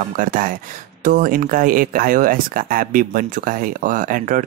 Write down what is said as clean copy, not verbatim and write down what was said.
काम करता है। तो इनका एक iOS का ऐप भी बन चुका है और एंड्रॉयड।